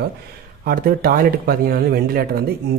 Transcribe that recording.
அடுத்து டாய்லெட்டுக்கு பார்த்தீங்கன்னா வந்து வெண்டிலேட்டர் வந்து இங்கே.